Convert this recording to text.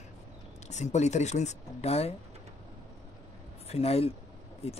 Simple ether students, diphenyl ether.